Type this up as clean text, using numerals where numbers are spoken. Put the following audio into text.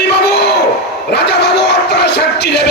বাবু, রাজা বাবু, আপনারা সাক্ষী দেবেন।